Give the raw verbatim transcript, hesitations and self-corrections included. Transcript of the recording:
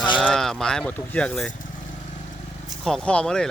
อ่ามาให้หมดทุกเชือกเลย ของข้อมาเลยเหรอ?